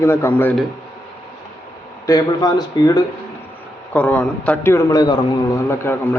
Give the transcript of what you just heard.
Complaint table fan speed കുറവാണ്, തട്ടി വിടുമ്പോഴേ കറങ്ങുന്നുള്ളൂ എന്നുള്ളതൊക്കെ കംപ്ലൈൻറ്റ്.